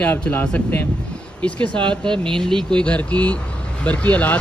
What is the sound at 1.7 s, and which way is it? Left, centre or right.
Speech, right.